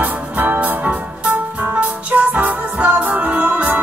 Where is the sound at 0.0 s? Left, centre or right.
Right.